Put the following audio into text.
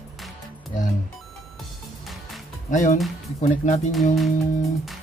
Yan. Ngayon, i-connect natin yung